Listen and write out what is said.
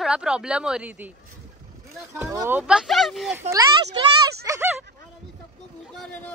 थोड़ा प्रॉब्लम हो रही थी। ओ, क्लैश क्लैश।